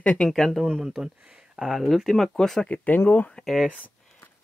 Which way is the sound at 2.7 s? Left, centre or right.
Left.